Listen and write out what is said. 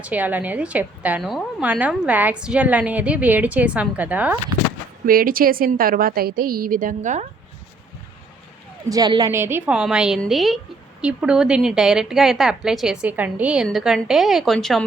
చేయాలనేది చెప్తాను. మనం వ్యాక్స్ జెల్ అనేది వేడి చేసాం కదా, వేడి చేసిన తర్వాత అయితే ఈ విధంగా జెల్ అనేది ఫామ్ అయ్యింది. ఇప్పుడు దీన్ని డైరెక్ట్గా అయితే అప్లై చేసేయకండి, ఎందుకంటే కొంచెం.